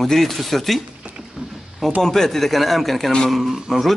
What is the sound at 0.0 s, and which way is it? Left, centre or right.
Speech, centre.